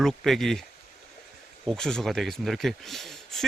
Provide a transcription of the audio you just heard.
얼룩배기 옥수수가 되겠습니다. 이렇게.